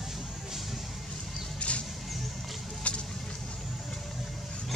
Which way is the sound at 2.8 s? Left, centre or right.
Left.